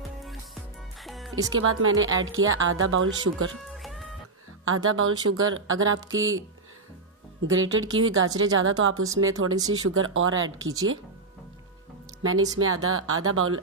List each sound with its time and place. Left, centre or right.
0.2 s music: centre
1.5 s speech: right
3.7 s music: centre
4.6 s speech: right
7.4 s speech: right
10.6 s speech: centre
12.2 s speech: right